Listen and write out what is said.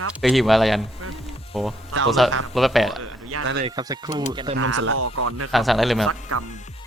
เคยหิวอะไรยัน โอ้รสชาติรสแปลกๆอะ ได้เลยครับสักครู่เติมนมเสร็จละ ก่อนนะ สั่งได้เลยไหมครับ สักกำ